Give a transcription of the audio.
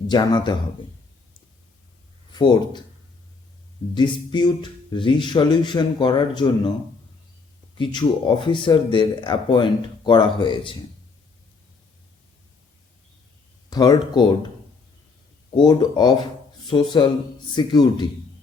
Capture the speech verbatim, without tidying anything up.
জানাতে হবে। Fourth, dispute resolution করার জন্য কিছু অফিসারদের অ্যাপয়েন্ট করা হয়েছে। Third code, Code of Social Security.